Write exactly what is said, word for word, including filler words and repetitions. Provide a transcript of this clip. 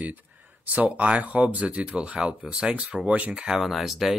So I hope that it will help you. Thanks for watching, have a nice day.